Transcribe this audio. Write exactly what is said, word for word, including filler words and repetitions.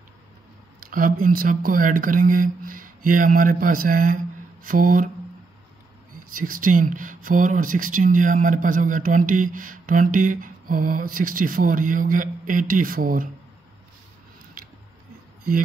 अब इन सब को ऐड करेंगे। ये हमारे पास है four sixteen, four और सिक्सटीन ये हमारे पास हो गया ट्वेंटी, ट्वेंटी और सिक्सटी फोर ये हो गया एटी फोर। ये।